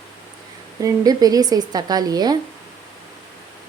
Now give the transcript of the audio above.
2 பெரிய சைஸ் தக்காளியை.